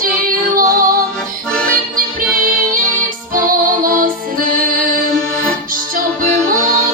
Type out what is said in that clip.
Тіло ми в Дніпрі їх сполоснем, щоби.